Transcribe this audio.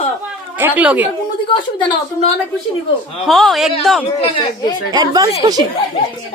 এক লগে। কোনো দিকে অসুবিধা না, তোমরা অনেক খুশি নিব। হ্যাঁ, একদম অ্যাডভান্স খুশি।